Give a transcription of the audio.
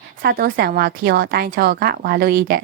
စားတိုးဆန်ဝါခယောတိုင်းချောကဝါလို့ဤတဲ့။